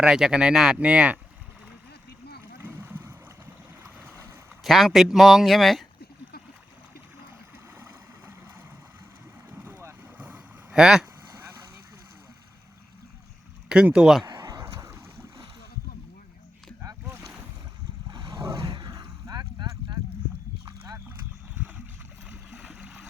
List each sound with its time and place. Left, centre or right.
0.0 s speech: centre
2.6 s boat: right
4.6 s speech: centre
9.6 s boat: right
10.8 s speech: centre
11.3 s vehicle: right
13.7 s speech: centre
14.3 s a sound: right
18.1 s a sound: right
22.5 s a sound: centre